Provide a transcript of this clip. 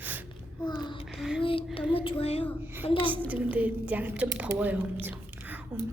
와, 너무 너무 좋아요. 근데 진짜 근데 약간 좀 더워요, 엄청.